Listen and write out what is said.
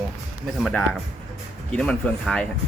ไม่ธรรมดาครับ กินน้ำมันเฟืองท้ายฮะ